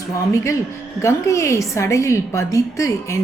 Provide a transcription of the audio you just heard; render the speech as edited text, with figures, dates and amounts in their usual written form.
சுவாமிகள் கங்கையை சடையில் பதித்து.